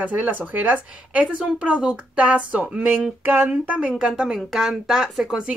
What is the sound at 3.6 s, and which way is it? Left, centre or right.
Speech, right.